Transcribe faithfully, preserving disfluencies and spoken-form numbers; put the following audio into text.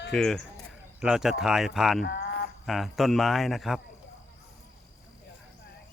คือ เราจะถ่ายผ่าน อ่าต้นไม้นะครับ